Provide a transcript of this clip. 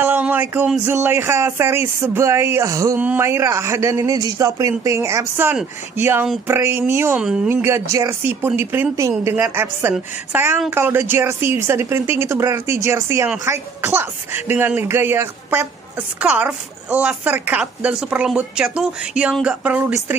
Assalamualaikum Zulaikha series by Humairah. Dan ini digital printing Epson yang premium, hingga jersey pun di printing dengan Epson. Sayang kalau udah jersey bisa di printing, itu berarti jersey yang high class dengan gaya pet scarf, laser cut dan super lembut jatuh yang nggak perlu disetrika.